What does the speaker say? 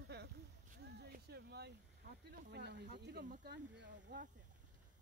جاي يشرب مي. حاطين لهم مكان واسع.